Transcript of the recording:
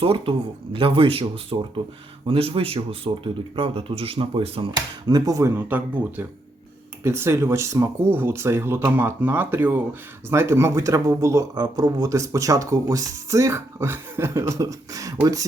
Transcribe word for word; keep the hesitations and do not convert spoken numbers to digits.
Сорту для вищого сорту. Вони ж вищого сорту йдуть, правда? Тут же ж написано. Не повинно так бути. Підсилювач смаку, цей глутамат натрію. Знаєте, мабуть, треба було пробувати спочатку ось цих. Оці.